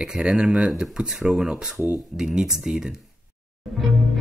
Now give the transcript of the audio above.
Ik herinner me de poetsvrouwen op school die niets deden.